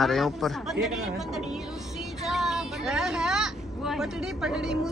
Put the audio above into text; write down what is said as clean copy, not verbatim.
आ रहे हैं ऊपर। पटड़ी पटड़ी।